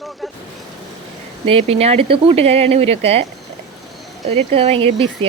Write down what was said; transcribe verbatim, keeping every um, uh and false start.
ദേ പിന്നെ അടുത്ത കൂട്ടുകാരാണ് ഇവരൊക്കെ. ഇവരൊക്കെ ഭയങ്കര ബിസി.